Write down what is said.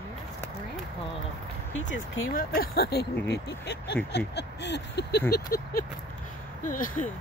There's Grandpa. He just came up behind me.